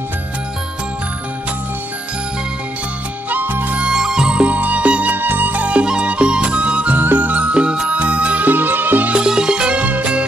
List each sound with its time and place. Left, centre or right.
3.3 s music: right
3.9 s music: centre; by 5.1 s right
5.1 s music: right
7.0 s music: right
9.1 s music: centre